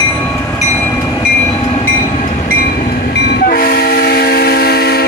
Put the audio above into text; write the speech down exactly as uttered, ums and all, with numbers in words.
(no speech)